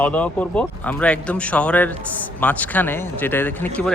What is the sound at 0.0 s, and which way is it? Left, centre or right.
Speech, centre.